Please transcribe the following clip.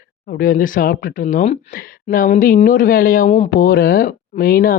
அப்படியே வந்து சாப்பிட்டுட்டு இருந்தோம். நான் வந்து இன்னொரு வேலையாகவும் போகிறேன். மெயினாக.